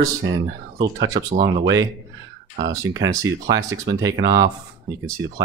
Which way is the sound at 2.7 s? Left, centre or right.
Centre.